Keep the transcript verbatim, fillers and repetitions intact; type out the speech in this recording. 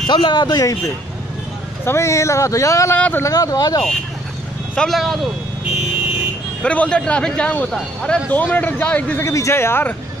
सब लगा दो यहीं पे, सब यहीं लगा दो, यहाँ लगा दो, लगा दो, आ जाओ, सब लगा दो। फिर बोलते हैं ट्रैफिक जाम होता है। अरे दो मिनट रुक जाओ एक दूसरे के पीछे यार।